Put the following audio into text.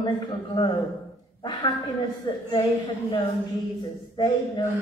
Little glow, the happiness that they had known Jesus. They'd known.